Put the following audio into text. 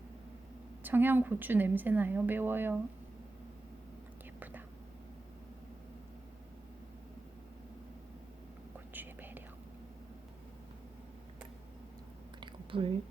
청양고추 냄새나요. 매워요. 예쁘다. 고추의 매력. 그리고 물.